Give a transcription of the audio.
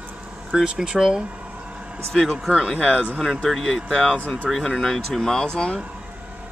Cruise control. This vehicle currently has 138,392 miles on it.